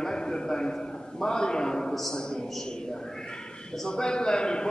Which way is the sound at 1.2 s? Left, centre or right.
Centre.